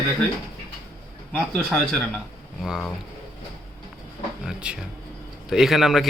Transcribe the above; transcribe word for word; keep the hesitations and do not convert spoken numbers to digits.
দেখাই, মাত্র সাড়ে চার আনা। ওয়াও, আচ্ছা, তো এখানে আমরা।